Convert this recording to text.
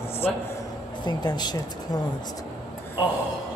What? I think that shit's closed. Oh.